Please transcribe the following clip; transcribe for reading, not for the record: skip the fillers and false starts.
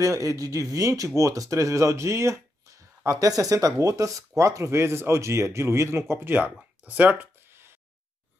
De 20 gotas 3 vezes ao dia, até 60 gotas 4 vezes ao dia, diluído num copo de água, tá certo?